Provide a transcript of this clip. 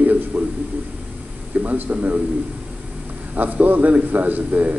Για τους πολιτικούς. Και μάλιστα με οργή. Αυτό δεν εκφράζεται.